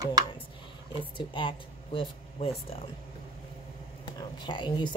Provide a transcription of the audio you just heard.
Wands is to act with wisdom. Okay, and you